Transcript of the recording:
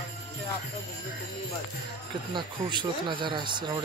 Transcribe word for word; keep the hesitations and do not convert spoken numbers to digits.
कितना खूबसूरत नज़ारा है।